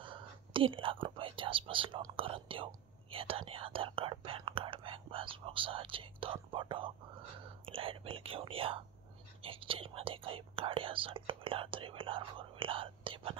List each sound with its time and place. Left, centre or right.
0.0 s whispering: centre
1.0 s speech: right